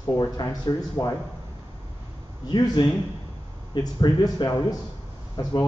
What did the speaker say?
For timeseries y using its previous values as well